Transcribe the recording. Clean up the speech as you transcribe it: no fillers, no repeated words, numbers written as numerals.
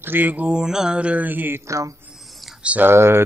त्रिगुणरहितं।